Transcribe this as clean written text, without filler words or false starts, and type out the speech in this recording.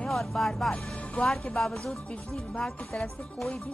और बार बार गुहार के बावजूद बिजली विभाग की तरफ से कोई भी।